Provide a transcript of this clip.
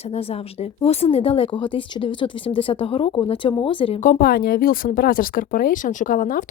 Назавжди. Восени далекого 1980 року на цьому озері компанія Wilson Brothers Corporation шукала нафту.